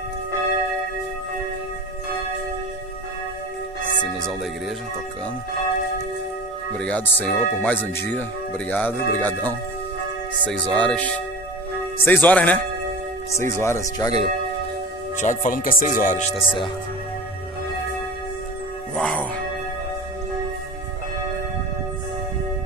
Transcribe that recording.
Sinozão da igreja tocando. Obrigado, Senhor, por mais um dia. Obrigado, obrigadão. 6 horas. 6 horas, né? 6 horas, Thiago aí. Thiago falando que é 6 horas, tá certo. Uau!